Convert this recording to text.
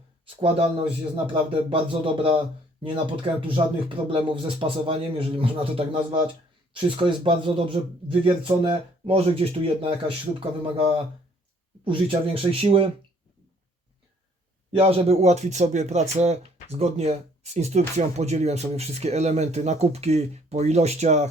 Składalność jest naprawdę bardzo dobra. Nie napotkałem tu żadnych problemów ze spasowaniem, jeżeli można to tak nazwać. Wszystko jest bardzo dobrze wywiercone. Może gdzieś tu jedna jakaś śrubka wymaga użycia większej siły. Ja, żeby ułatwić sobie pracę, zgodnie z instrukcją podzieliłem sobie wszystkie elementy na kubki po ilościach.